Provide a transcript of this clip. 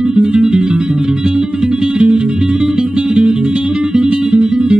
(no speech)